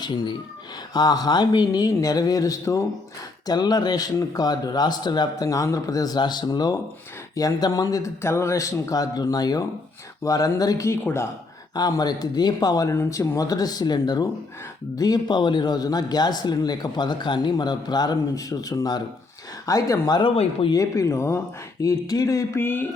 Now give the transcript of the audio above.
ఇచ్చింది. ఆ హామీని నెరవేరుస్తూ తెల్ల రేషన్ కార్డు రాష్ట్ర వ్యాప్తంగా ఆంధ్రప్రదేశ్ రాష్ట్రంలో ఎంతమంది తెల్ల రేషన్ కార్డులు ఉన్నాయో వారందరికీ కూడా మరి దీపావళి నుంచి మొదటి సిలిండరు దీపావళి రోజున గ్యాస్ సిలిండర్ యొక్క పథకాన్ని మరి ప్రారంభించుతున్నారు. అయితే మరోవైపు ఏపీలో ఈ టీడీపీ.